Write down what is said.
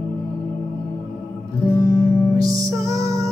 My soul.